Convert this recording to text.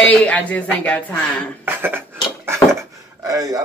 I just ain't got time. Hey, I